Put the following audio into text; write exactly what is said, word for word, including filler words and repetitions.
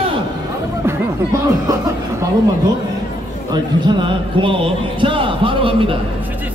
만, 만 원만 더? 아, 괜찮아. 고마워. 자, 바로 갑니다.